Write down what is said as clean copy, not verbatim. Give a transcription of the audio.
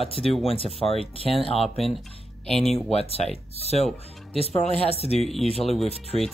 What to do when Safari can't open any website. So this probably has to do usually with three